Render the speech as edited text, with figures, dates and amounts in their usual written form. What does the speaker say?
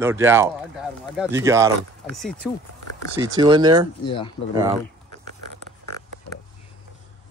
No doubt. Oh, I got him. I got two. You got him. I see two. See two in there? Yeah. Look at that.